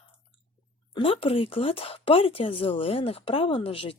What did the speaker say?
Наприклад, Партія зелених, Право на життя.